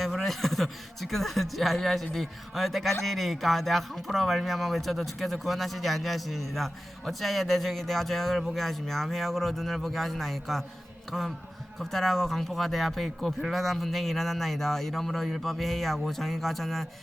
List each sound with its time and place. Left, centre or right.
0.0 s speech: centre
11.8 s speech: centre